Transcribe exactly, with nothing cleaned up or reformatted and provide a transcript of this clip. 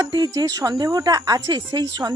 মধ্যে যে সন্দেহটা আছে সেই।